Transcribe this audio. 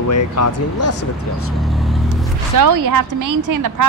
Away, causing less of a tail sweep. So you have to maintain the proper